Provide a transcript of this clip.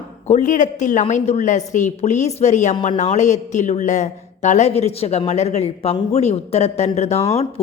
கொள்ளிடத்தில் அமைந்துள்ள ஸ்ரீ புலீஸ்வரி அம்மன் ஆலயத்தில் உள்ள தலவிருட்சக மலர்கள் பங்குனி உத்தரத்தன்றுதான்.